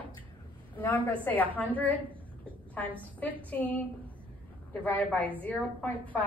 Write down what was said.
Now I'm going to say 100 times 15 divided by 0.5.